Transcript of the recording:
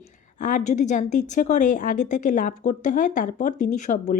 আর যদি জানতে ইচ্ছে করে আগে তাকে লাভ করতে হয়, তারপর তিনি সব বলে।